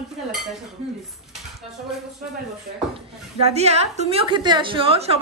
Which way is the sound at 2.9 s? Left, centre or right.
Right.